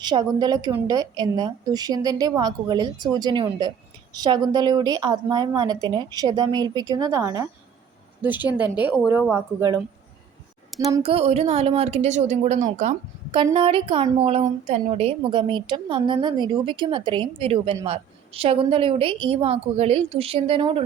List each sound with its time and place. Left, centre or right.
0.0 s a woman's voice: centre
10.9 s a woman's voice: right